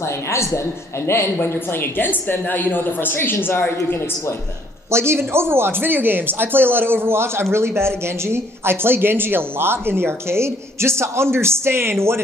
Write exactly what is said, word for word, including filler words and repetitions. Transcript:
Playing as them, and then when you're playing against them, now you know what the frustrations are, you can exploit them. Like even Overwatch, video games. I play a lot of Overwatch. I'm really bad at Genji. I play Genji a lot in the arcade just to understand what